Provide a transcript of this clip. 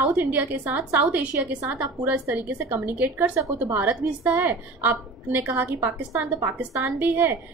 India के साथ, south Asia के साथ आप पूरा इस तरीके से कम्युनिकेट कर सको। तो भारत भी हिस्सा है, आपने कहा कि पाकिस्तान, तो पाकिस्तान भी है।